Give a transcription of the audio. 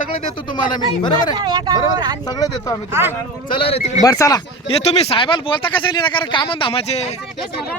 सगळं देतो तुम्हाला मी, बरोबर आहे, बरोबर आहे? सगळं देतो आम्ही तुम्हाला. चला रे तिकडे. बरं चला, हे तुम्ही साहेबाला बोलता कशाला ना, कारण कामन धामाचे.